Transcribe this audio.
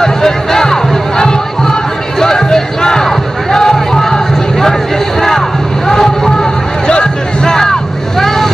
Justice now! Justice now! Justice now! Justice now!